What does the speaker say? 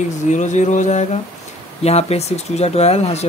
0 0 हो जाएगा। यहाँ पे 6 2 जा 12, हासिल।